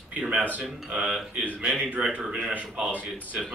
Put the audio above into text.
Peter Mathieson is Managing Director of International Policy at SIFMA.